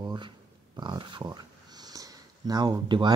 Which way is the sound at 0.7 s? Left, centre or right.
Centre.